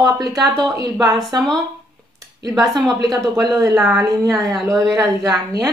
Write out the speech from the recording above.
Ho applicato il balsamo ho applicato quello della linea aloe vera di Garnier.